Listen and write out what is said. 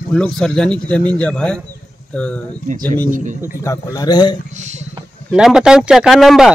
उन लोग सार्वजनिक जमीन जब है तो जमीन का कोला रहे। नाम बताओ, क्या का नाम बा?